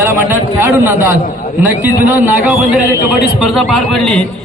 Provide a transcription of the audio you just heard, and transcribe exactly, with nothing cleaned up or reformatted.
त्याला म्हणतात खेळाडूंना दाद. नक्कीच मित्रांनो, नागाव बंदर येथे कबड्डी स्पर्धा पार पडली.